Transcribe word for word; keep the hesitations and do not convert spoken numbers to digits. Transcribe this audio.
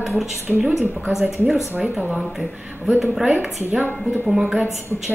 Творческим людям показать миру свои таланты. В этом проекте я буду помогать участникам.